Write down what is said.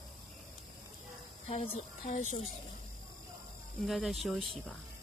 他在休息吗？应该在休息吧。